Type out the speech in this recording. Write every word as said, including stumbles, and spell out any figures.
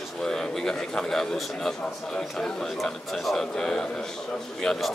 Well, we got we kind of got loosened up. Uh, we kind of playing kind of tense out there. Like, we understand.